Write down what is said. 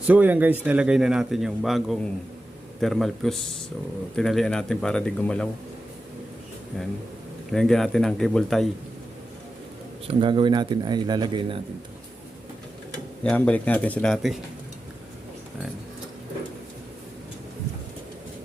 So ayan guys, nilagay na natin yung bagong thermal fuse. So tinalian natin para di gumalaw. Yan. Lagyan natin ng cable tie. So ang gagawin natin ay ilalagay natin to. Yan, balik natin sa dati. Ayan.